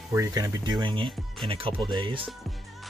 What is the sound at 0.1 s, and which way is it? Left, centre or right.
Speech, centre.